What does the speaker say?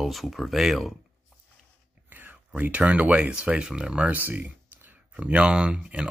Those who prevailed. For he turned away his face from their mercy, from young and